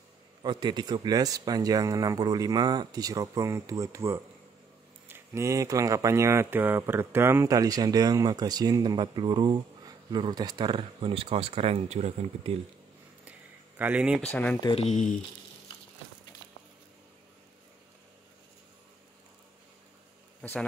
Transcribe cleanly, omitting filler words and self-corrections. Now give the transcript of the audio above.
OD13 panjang 65 diserobong 22. Ini kelengkapannya ada peredam, tali sandang, magasin, tempat peluru, peluru tester, bonus kaos keren Juragan Bedil. Kali ini pesanan dari